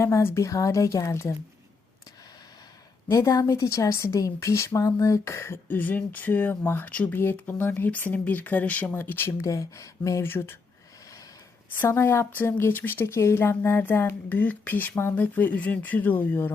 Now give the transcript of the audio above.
Bir hale geldim. Nedamet içerisindeyim. Pişmanlık, üzüntü, mahcubiyet, bunların hepsinin bir karışımı içimde mevcut. Sana yaptığım geçmişteki eylemlerden büyük pişmanlık ve üzüntü duyuyorum.